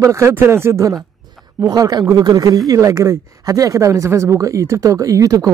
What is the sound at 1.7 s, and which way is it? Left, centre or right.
Speech, right.